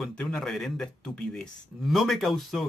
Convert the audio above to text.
Encontré una reverenda estupidez. No me causó